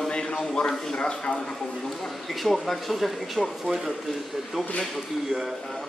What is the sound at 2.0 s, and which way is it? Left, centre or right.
Speech, centre.